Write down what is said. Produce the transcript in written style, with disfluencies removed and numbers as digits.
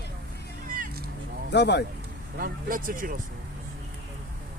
Dawaj. Plecy ci rosną.